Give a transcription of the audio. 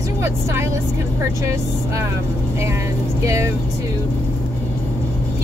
These are what stylists can purchase and give to